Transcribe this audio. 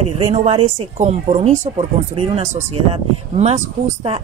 Y renovar ese compromiso por construir una sociedad más justa.